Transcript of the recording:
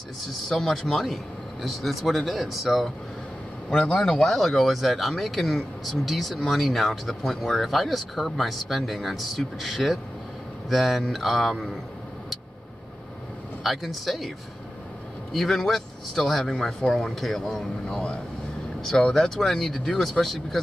It's just so much money. That's what it is. So what I learned a while ago is that I'm making some decent money now, to the point where if I just curb my spending on stupid shit, then I can save, even with still having my 401k loan and all that. So that's what I need to do, especially because